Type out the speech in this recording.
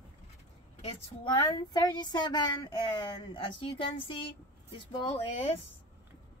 It's 1:37, and as you can see, this bowl is